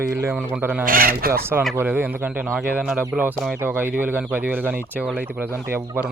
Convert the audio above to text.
వీళ్ళు ఏమనుకుంటారని అయితే అస్సలు అనుకోలేదు. ఎందుకంటే నాకు ఏదైనా డబ్బులు అవసరం అయితే ఒక 5,000 కానీ 10,000 కానీ ఇచ్చేవాళ్ళు అయితే ప్రజెంట్ ఎవ్వరు.